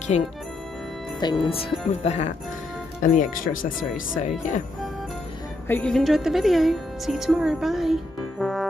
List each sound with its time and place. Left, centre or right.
0.1 s speech: left
1.4 s speech: left
5.7 s speech: centre